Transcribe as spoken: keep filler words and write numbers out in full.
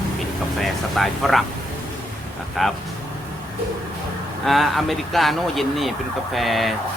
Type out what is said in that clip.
เป็นกาแฟสไตล์ฝรั่ง นะครับ อ่าอเมริกาโน่เย็นนี่เป็นกาแฟ